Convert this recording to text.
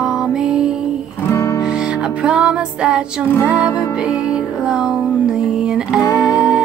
Call me. I promise that you'll never be lonely. And